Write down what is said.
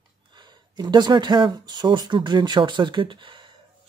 It does not have source to drain short circuit.